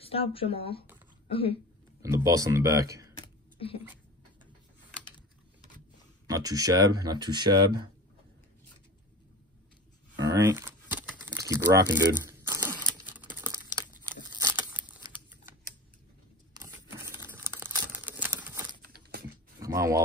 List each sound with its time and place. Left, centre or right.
0.0 s speech: left
2.0 s speech: centre
3.2 s a sound: left
6.2 s speech: centre
10.1 s crumpling: centre
13.2 s computer keyboard: centre
15.1 s typing: centre
16.5 s crumpling: centre
19.6 s a sound: centre